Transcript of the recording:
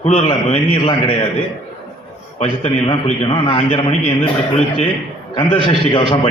குளிரில் இப்போ வெந்நீர்லாம் கிடையாது, பச்சை தண்ணியெல்லாம் குளிக்கணும். நான் 5:30 மணிக்கு எந்திரிச்சு குளித்து கந்த சஷ்டி கவசம்.